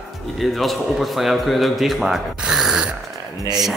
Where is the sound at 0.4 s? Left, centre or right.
Centre.